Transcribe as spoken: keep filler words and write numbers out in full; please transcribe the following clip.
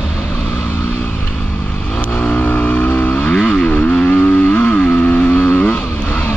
(no speech)